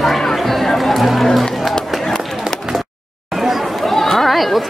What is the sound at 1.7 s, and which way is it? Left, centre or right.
Run, centre.